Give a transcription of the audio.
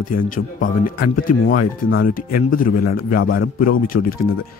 5ഉം പവന് 53,480 രൂപയിലാണ് വ്യാപാരം പുരോഗമിച്ചുകൊണ്ടിരിക്കുന്നത്.